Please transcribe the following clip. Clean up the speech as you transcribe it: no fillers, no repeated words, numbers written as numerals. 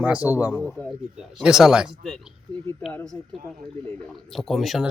মাছও বামবো এ চালায় তো কমিশনের।